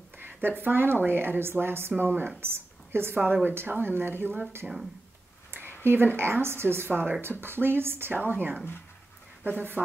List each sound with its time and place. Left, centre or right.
0.2 s speech: right
2.4 s a woman's voice: right
4.6 s speech: centre
6.1 s speech: right
8.3 s speech: right